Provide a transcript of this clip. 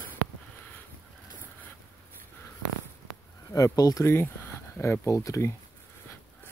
Apple tree, apple tree.